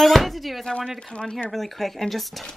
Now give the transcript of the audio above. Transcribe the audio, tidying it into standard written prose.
What I wanted to do is I wanted to come on here really quick and just